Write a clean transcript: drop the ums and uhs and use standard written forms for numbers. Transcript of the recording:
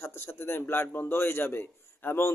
সাথে সাথে দেন ব্লাড বন্ধ হয়ে যাবে। এবং